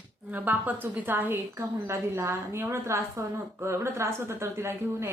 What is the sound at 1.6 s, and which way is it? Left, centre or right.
A woman's voice, right.